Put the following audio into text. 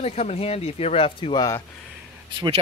Going to come in handy if you ever have to switch